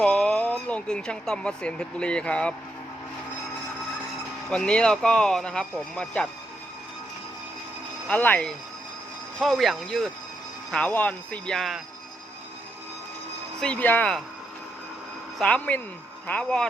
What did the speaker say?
ผมลงกึ่งช่างต้อมวัดเสียนเพชรบุรีครับ วันนี้เราก็นะครับผมมาจัด อะไหล่ ข้อเหวี่ยงยืดถาวร CBR 3 มิลถาวร